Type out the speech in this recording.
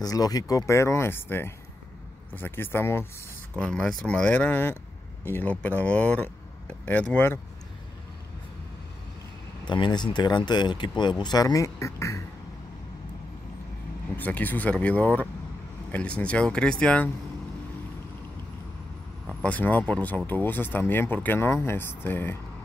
Es lógico, pero pues aquí estamos con el maestro Madera y el operador Edward. También es integrante del equipo de Bus Army. Y pues aquí su servidor, el licenciado Cristian, apasionado por los autobuses también, ¿por qué no?